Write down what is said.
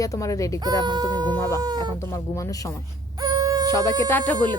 তোমার রেডি করে এখন তুমি ঘুমাবা, এখন তোমার ঘুমানোর সময়। সবাইকে টাটা বলে।